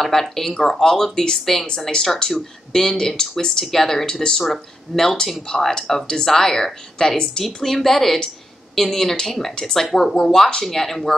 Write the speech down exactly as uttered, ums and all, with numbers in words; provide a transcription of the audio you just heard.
About anger, all of these things, and they start to bend and twist together into this sort of melting pot of desire that is deeply embedded in the entertainment. It's like we're, we're watching it and we're